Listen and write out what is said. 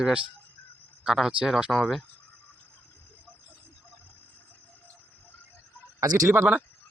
বেশ কাটা হচ্ছে, রস নামাবে। আজকে ঠিলি পাতবা না?